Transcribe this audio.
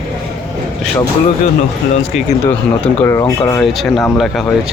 তো সবগুলোকে লঞ্চকে কিন্তু নতুন করে রং করা হয়েছে, নাম লেখা হয়েছে।